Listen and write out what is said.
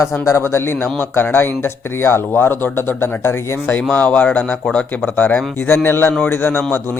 ಸಂದರ್ಭದಲ್ಲಿ ನಮ್ಮ ಕನ್ನಡ ಇಂಡಸ್ಟ್ರಿಯ ಹಲವಾರು ದೊಡ್ಡ ದೊಡ್ಡ ನಟರಿಗೆ ಸೈಮಾ ಅವಾರ್ಡ್ ಅನ್ನ ಕೊಡೋಕೆ ಬರ್ತಾರೆ. ಇದನ್ನೆಲ್ಲ ನೋಡಿದ ನಮ್ಮ.